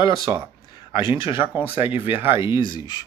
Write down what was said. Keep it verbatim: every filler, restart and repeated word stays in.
Olha só, a gente já consegue ver raízes.